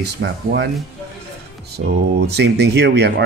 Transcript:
Basemap 1. So same thing here, we have